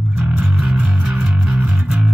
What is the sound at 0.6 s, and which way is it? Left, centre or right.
Music, right.